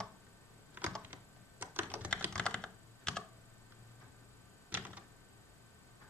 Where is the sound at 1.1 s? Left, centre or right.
Right.